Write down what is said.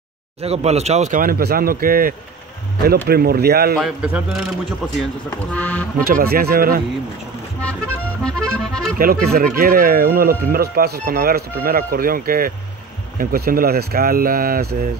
Consejo para los chavos que van empezando, ¿qué es lo primordial? Para empezar a tener mucha paciencia esa cosa. Mucha paciencia, ¿verdad? Sí, mucha, mucha paciencia. ¿Qué es lo que se requiere? Uno de los primeros pasos cuando agarras tu primer acordeón, ¿qué? En cuestión de las escalas,